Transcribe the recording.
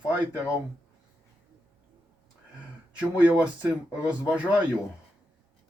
Файтером. Чому я вас цим розважаю?